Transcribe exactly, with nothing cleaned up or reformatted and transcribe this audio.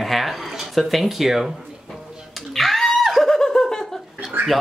Hat. So thank you. Y'all.